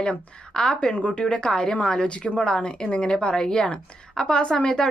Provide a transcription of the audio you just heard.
ആ പെൺകുട്ടിയുടെ കാര്യം ആലോചിക്കുമ്പോഴാണ് എന്നിങ്ങനെ പറയുകയാണ്. അപ്പോൾ ആ സമയത്ത്.